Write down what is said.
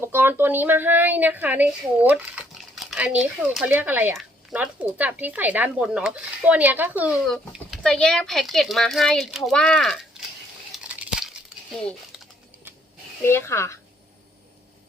ปกรณ์ตัวนี้มาให้นะคะในชุด อันนี้คือเขาเรียกอะไรอะน็อตหูจับที่ใส่ด้านบนเนาะ ตัวเนี้ยก็คือจะแยกแพ็กเกจมาให้ เพราะว่า นี่ นี่ค่ะ